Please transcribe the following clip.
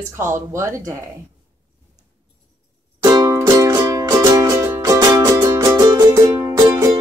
It's called What a Day.